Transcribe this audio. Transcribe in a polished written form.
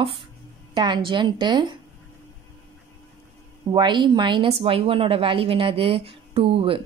Of tangent y minus y1 ஓட value என்னது? 2.